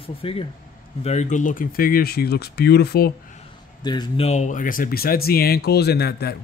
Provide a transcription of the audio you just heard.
Figure. Very good looking figure. She looks beautiful. There's no, like I said, besides the ankles and that